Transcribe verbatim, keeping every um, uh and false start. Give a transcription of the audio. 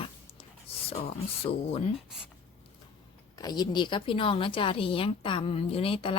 สองศูนย์ ก็ยินดีกับพี่น้องนะจ้าที่ยังต่ำอยู่ในตาราง